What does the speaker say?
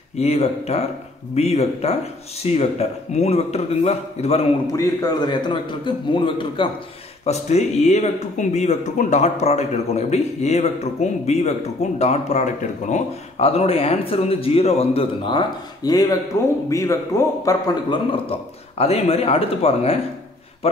A vector, B vector, C vector, மூணு vector இருக்குங்களா? இது பாருங்க, உங்களுக்கு புரியிருக்கா? இதில் எத்தனை வெக்டர் இருக்குது? மூணு வெக்டர் இருக்கா? First A வெக்டருக்கும் B வெக்டருக்கும் dot product எடுக்கணும். எப்படி? ஏ வெக்டருக்கும் பி வெக்டருக்கும் டாட் ப்ராடக்ட் எடுக்கணும். அதனுடைய ஆன்சர் வந்து 0 வந்ததுன்னா ஏ வெக்டரும் பி வெக்டரும் பர்பண்டிகுலர்னு அர்த்தம். அதே மாதிரி அடுத்து பாருங்க.